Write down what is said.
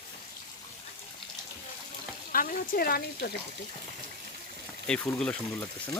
আমি হচ্ছে রানী প্রজাপতি। এই ফুলগুলো সুন্দর লাগতেছে না?